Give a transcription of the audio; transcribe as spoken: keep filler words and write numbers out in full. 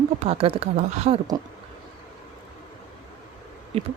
பார்க்குறதுக்கு அழகாக இருக்கும். இப்போ.